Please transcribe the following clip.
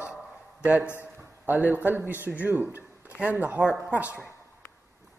That alil qalbi sujood, can the heart prostrate?